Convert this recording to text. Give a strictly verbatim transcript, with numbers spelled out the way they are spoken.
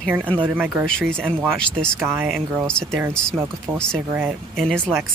Here and unloaded my groceries and watched this guy and girl sit there and smoke a full cigarette in his Lexus.